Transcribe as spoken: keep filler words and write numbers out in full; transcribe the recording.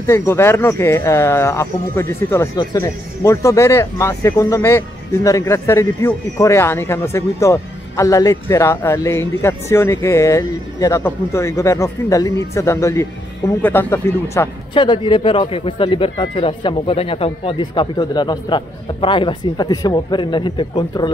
Il governo che eh, ha comunque gestito la situazione molto bene, ma secondo me bisogna ringraziare di più i coreani che hanno seguito alla lettera eh, le indicazioni che gli ha dato appunto il governo fin dall'inizio, dandogli comunque tanta fiducia. C'è da dire però che questa libertà ce la siamo guadagnata un po' a discapito della nostra privacy, infatti siamo perennemente controllati.